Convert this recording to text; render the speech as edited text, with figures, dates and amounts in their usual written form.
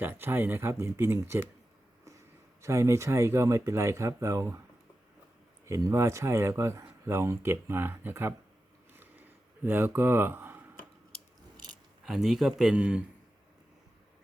จะใช่นะครับเหรียญปี 17 ใช่ไม่ใช่ก็ไม่เป็นไรครับ เรา เห็นว่าใช่แล้วก็ลองเก็บมานะครับ แล้วก็ อันนี้ก็เป็น